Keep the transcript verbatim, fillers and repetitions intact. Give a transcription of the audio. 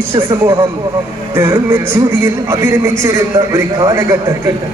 സമൂഹം ധർമ്മച്യൂതിയിൽ അഭിരമിച്ചിരുന്ന ഒരു കാലഘട്ടത്തിൽ.